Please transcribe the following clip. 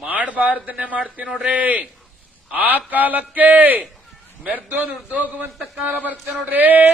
ಮಾಡಬಾರ್ದನ್ನೇ ಮಾಡ್ತೀವಿ ನೋಡ್ರಿ. ಆ ಕಾಲಕ್ಕೆ ಮೆರ್ದೋ ನುರ್ದೋಗುವಂತ ಕಾಲ ಬರುತ್ತೆ ನೋಡ್ರಿ.